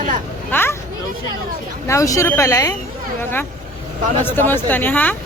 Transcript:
हा, 900 रुपयाला आहे. हे बघा, मस्त मस्त. आणि हा?